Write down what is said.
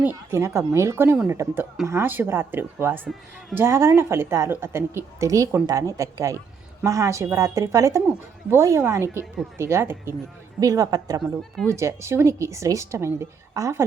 తినక మేల్కొని ఉండటంతో మహాశివరాత్రి ఉపవాసం, జాగరణ ఫలితాలు అతనికి తెలియకుండానే దక్కాయి. మహాశివరాత్రి ఫలితము బోయవానికి పూర్తిగా దక్కింది. బిల్వపత్రములు పూజ శివునికి శ్రేష్టమైనది. ఆ